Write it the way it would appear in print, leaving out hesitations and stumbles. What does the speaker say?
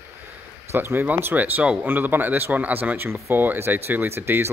So let's move on to it. So under the bonnet of this one, as I mentioned before, is a 2-litre diesel.